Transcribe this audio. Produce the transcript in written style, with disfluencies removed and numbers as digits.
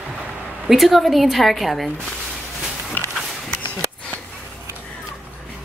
We took over the entire cabin.